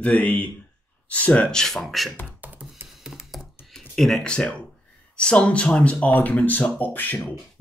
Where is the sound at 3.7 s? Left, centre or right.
Centre.